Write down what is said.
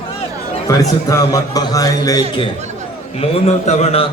പരിശുദ്ധ മദ്ബഹായിലേക്ക് 3 തവണ.